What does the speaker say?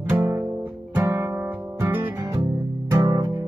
(no speech)